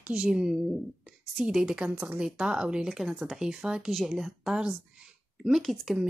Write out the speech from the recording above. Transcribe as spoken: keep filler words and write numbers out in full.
كيجي السيدة إذا كانت غليظة أو الا كانت ضعيفة كيجي عليه الطرز ما كيتكمل.